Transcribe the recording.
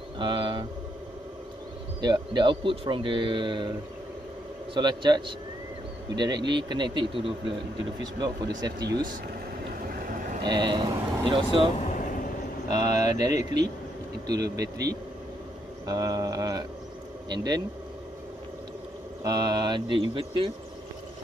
The output from the solar charge, we directly connect it to the fuse block for the safety use, and it also directly into the battery, and then the inverter.